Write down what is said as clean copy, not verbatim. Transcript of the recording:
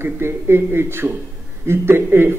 Que te he hecho y te he